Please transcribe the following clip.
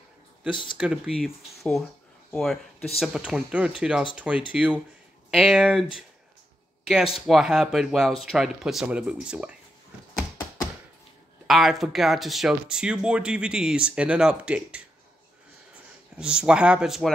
This is going to be for December 23rd, 2022. And guess what happened while I was trying to put some of the movies away? I forgot to show two more DVDs in an update. This is what happens when